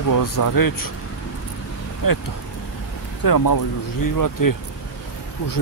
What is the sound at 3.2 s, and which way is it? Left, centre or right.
Speech, left.